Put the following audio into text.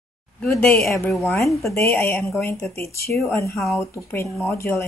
Good day everyone. Today I am going to teach you on how to print module.